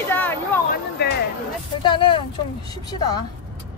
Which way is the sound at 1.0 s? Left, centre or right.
Left.